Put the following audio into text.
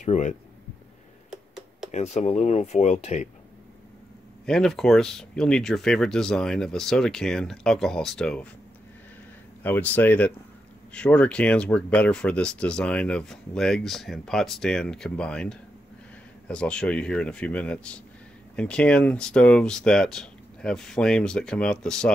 Through it, and some aluminum foil tape. And of course, you'll need your favorite design of a soda can alcohol stove. I would say that shorter cans work better for this design of legs and pot stand combined, as I'll show you here in a few minutes, and can stoves that have flames that come out the side.